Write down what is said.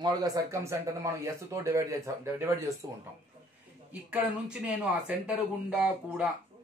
మామూలుగా సర్కమ్ సెంటర్ని మనం ఎస్తో డివైడ్ చేస్తూ ఉంటాం. ఇక్కడ నుంచి నేను ఆ సెంటర్ గుండా కూడా